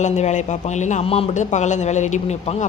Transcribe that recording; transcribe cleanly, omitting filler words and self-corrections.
அந்த வேலையை பார்ப்பாங்க. இல்லைன்னா அம்மா மட்டும் தான் பகலில் அந்த வேலையை ரெடி பண்ணி வைப்பாங்க.